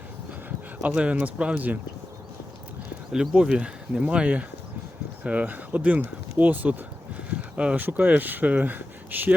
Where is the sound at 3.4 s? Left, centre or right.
Centre.